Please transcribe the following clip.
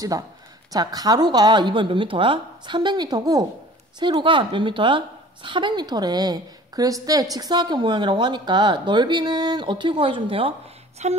자, 가로가 이번 몇 미터야? 300m고 세로가 몇 미터야? 400m래. 그랬을 때 직사각형 모양이라고 하니까 넓이는 어떻게 구해주면 돼요?